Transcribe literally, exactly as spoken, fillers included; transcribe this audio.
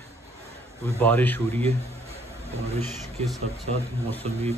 अभी बारिश हो रही है, बारिश के साथ साथ मौसम भी।